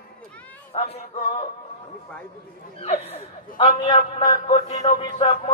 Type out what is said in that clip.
আমি গো, আমি আপনার কঠিন অভিশাপ।